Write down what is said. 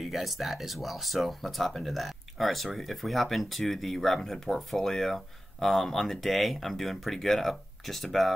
You guys that as well. So let's hop into that. All right, so if we hop into the Robinhood portfolio, on the day, I'm doing pretty good, up just about